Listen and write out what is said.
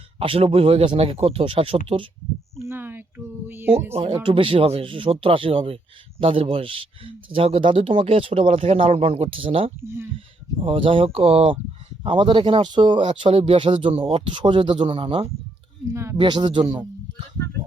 80-90 হয়ে গেছে নাকি কত, 60-70? না, একটু ইয়ে ও গেছে, একটু বেশি হবে, 70-80 হবে দাদির বয়স। তো যাই হোক, দাদু তোমাকে ছোটবেলা থেকে লালন পালন করতেছে না? হ্যাঁ। ও, যাই হোক, আমাদের এখানে আসছো অ্যাকচুয়ালি বিয়ার সাথের জন্য, অর্থ সহযোগিতার জন্য না? না, না, বিয়ে শাদীর জন্য।